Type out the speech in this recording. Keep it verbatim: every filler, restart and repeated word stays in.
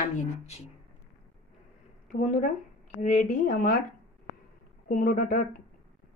নামিয়ে নিচ্ছি। তো বন্ধুরা, রেডি আমার কুমড়ো ডাঁটার।